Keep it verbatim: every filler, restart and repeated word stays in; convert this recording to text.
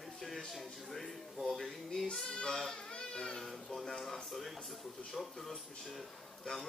که چنین چیزایی واقعی نیست و با نرم افزارهایی مثل فتوشاپ درست می‌شه. در مورد.